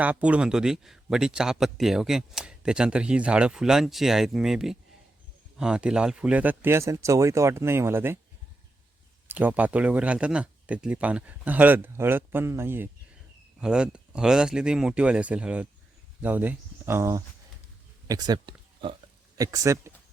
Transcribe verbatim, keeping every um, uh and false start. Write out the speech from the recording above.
चहा पूड म्हणतो ती, बट ही चहापत्ती आहे. ओके, त्याच्यानंतर ही झाडं फुलांची आहेत मे बी. हां, ती लाल फुले येतात ते असेल. चवई तर वाटत नाही आहे मला ते, किंवा पातोळे वगैरे घालतात ना त्यातली पानं. हळद, हळद पण नाही आहे. हळद हळद असली तरी मोठीवाली असेल हळद. जाऊ दे. Accept accept.